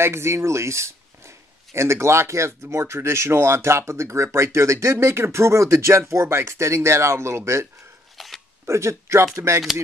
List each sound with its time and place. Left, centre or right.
0.0 s speech: right
8.2 s a sound: centre
8.6 s speech: right